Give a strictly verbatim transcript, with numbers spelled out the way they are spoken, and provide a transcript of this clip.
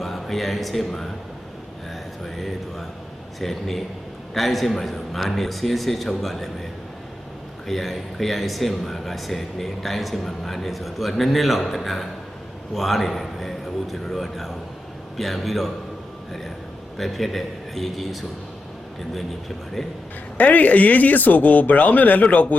ခရိုင်အဆင့်မှာအဲဆိုရင်သူကဆယ်နှစ်တိုင်းအဆင့်မှာဆိုငါးနှစ်စာရင်းစစ်ချုပ်ကလည်းပဲခရိုင်ခရိုင်အဆင့်မှာကဆယ်နှစ်တိုင်းအဆင့်မှာငါးနှစ်ဆိုတော့သူကနှစ်နှစ်လောက်သက်တမ်းကွာနေတယ်ပဲ။အခုကျွန်တော်တို့ကဒါကိုပြန်ပြီးတော့အဲပယ်ဖျက်တဲ့အရေးကြီးအဆိုတင်သွင်းခြင်းဖြစ်ပါတယ် အဲ့ဒီအရေးကြီးအဆိုကိုပတောင်းမြို့နယ်လွှတ်တော်ကို